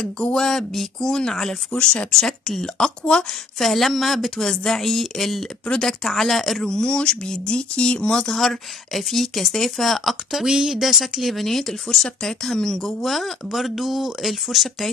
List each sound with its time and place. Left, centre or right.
0.0 s speech: centre
8.3 s speech: centre
10.4 s speech: centre